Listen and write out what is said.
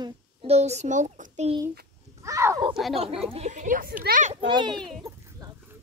Those smoke thingy. I don't know. You snapped me!